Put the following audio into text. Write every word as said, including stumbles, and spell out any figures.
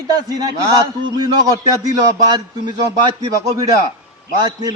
দিতাছি নাকি? না, তুমি নগদ টিয়া দিল বাড়ি, তুমি যখন বাইত নিবা কবিরা বাইত নিলে।